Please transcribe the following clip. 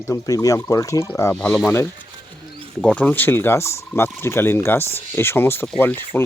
একদম প্রিমিয়াম কোয়ালিটির ভালো মানের গঠনশীল গাছ, মাতৃকালীন গাছ। এই সমস্ত কোয়ালিটিফুল।